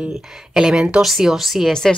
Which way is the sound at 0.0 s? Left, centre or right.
Centre.